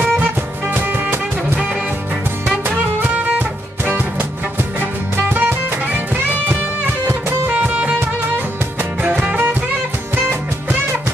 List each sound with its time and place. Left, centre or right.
0.7 s music: right
3.0 s music: right
7.5 s music: right
9.0 s music: right